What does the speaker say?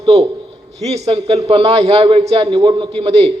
ही संकल्पना ह्या वेळच्या निवडणुकीमध्ये.